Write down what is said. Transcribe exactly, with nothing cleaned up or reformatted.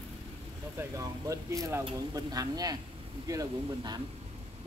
Sông Sài Gòn, bên kia là quận Bình Thạnh nha, bên kia là quận Bình Thạnh.